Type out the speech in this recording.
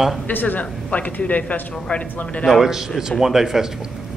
This isn't like a 2-day festival, right? It's limited hours? No, it's a one-day festival.